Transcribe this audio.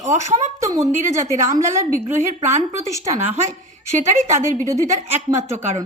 অসমাপ্ত মন্দিরে যাতে রামলালার বিগ্রহের প্রাণ প্রতিষ্ঠা না হয়, সেটারই তাদের বিরোধিতার একমাত্র কারণ।